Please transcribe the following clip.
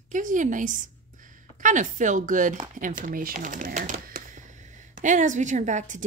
Gives you a nice kind of feel good information on there. And as we turn back to